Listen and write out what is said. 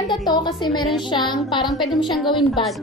Maganda to kasi meron siyang, parang pwede mo siyang gawin bag.